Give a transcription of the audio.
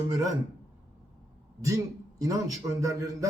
Sömüren din, inanç önderlerinden.